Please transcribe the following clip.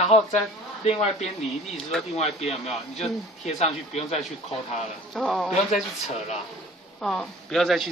然后在另外一边，你意思说另外一边有没有？你就贴上去，不用再去抠它了，不用再去扯了，不要再去。